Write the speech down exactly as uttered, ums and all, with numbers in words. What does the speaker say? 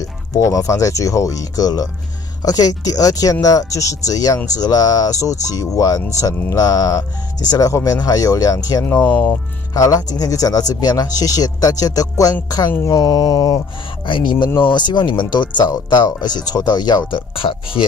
不过我们放在最后一个了。OK，第二天呢就是这样子啦，收集完成啦。接下来后面还有两天哦。好了，今天就讲到这边了，谢谢大家的观看哦，爱你们哦，希望你们都找到而且抽到要的卡片。